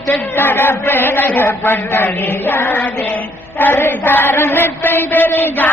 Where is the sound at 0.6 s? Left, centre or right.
Left.